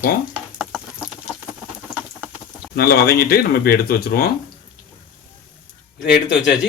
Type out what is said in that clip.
நல்லா வதங்கிட்டு நம்ம இப்போ எடுத்து வச்சுருவோம். இதை எடுத்து வச்சாச்சு.